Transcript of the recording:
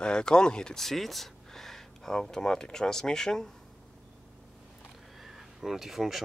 Aircon, heated seats, automatic transmission, multifunction.